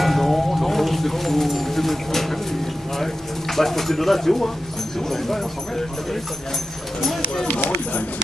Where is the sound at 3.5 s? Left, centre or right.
Centre.